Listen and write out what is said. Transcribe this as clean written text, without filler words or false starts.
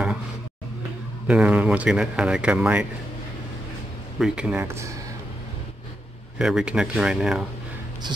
Then once I get in the attic, I might reconnect. Okay, I reconnected right now. It's